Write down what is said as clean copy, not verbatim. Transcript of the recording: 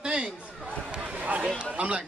Things. I'm like,